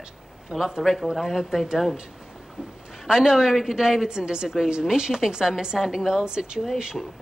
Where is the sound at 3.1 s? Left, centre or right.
Centre.